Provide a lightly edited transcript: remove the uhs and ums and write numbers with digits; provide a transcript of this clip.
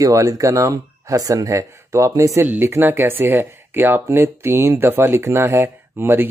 के वालिद का नाम हसन है। तो आपने इसे लिखना कैसे है कि आपने 3 दफ़ा लिखना है।